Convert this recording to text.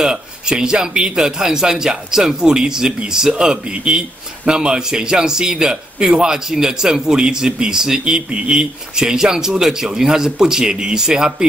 选项 B 的碳酸钾正负离子比是2比1，那么选项 C 的氯化氢的正负离子比是1比1，选项 D 的酒精它是不解离，所以它并。